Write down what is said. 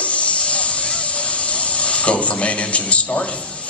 Go for main engine start.